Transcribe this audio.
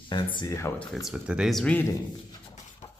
And see how it fits with today's reading.